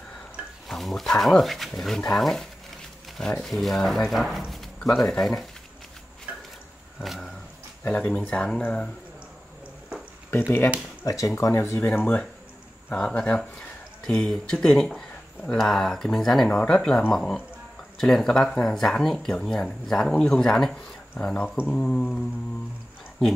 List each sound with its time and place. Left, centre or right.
0.7 s speech: centre
4.5 s a sound: centre
5.2 s speech: centre
7.0 s a sound: centre
7.8 s speech: centre
11.1 s speech: left
12.9 s speech: centre